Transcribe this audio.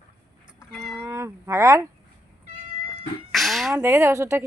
হাগার। দেখেছে ওষুধটা।